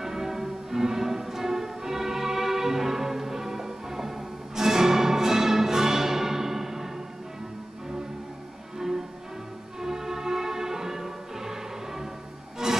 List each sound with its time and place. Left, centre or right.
0.0 s music: centre
8.7 s music: centre